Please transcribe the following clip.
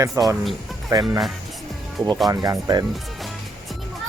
เป็นโซนเต็นท์นะ อุปกรณ์กางเต็นท์